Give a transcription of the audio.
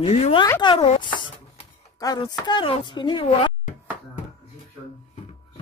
Hiniwa, carrots. Carrots, carrots, hiniwa. Sa reception.